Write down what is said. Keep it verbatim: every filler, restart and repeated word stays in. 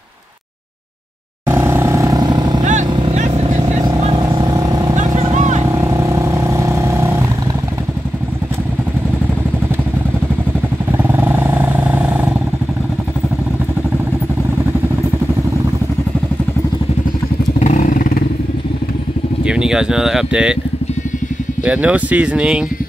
Giving you guys another update. We have no seasoning.